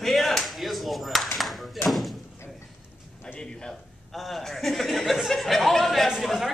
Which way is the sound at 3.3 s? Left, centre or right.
Left.